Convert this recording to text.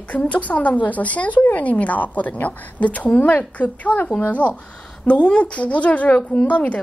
금쪽 상담소에서 신소율님이 나왔거든요. 근데 정말 그 편을 보면서 너무 구구절절 공감이.